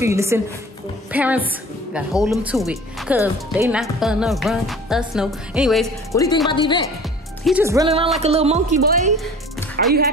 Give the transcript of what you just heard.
You listen, parents, gotta hold them to it, cause they not gonna run us no. Anyways, what do you think about the event? He just running around like a little monkey boy. Are you happy?